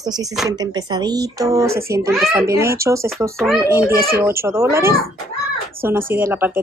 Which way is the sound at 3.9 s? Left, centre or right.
Right.